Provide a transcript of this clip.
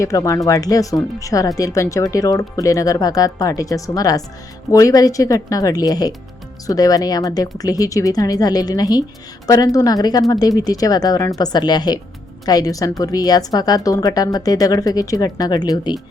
प्रमाण वाढले असून शहरातील पंचवटी रोड, फुलेनगर भागात पहाटेच्या सुमारास गोळीबारीची घटना घडली आहे. सुदैवाने यामध्ये कुठलीही जीवितहानी झालेली नाही, परंतु नागरिकांमध्ये भीतीचे वातावरण पसरले आहे. काही दिवसांपूर्वी याच भागात दोन गटांमध्ये दगडफेकीची घटना घडली होती.